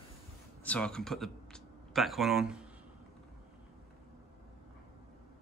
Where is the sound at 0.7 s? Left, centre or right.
Centre.